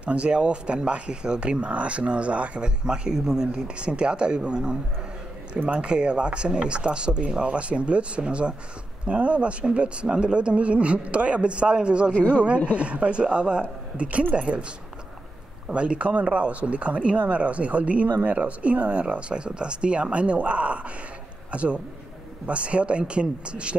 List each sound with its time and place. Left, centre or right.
0.0 s speech: right
15.7 s a man's voice: right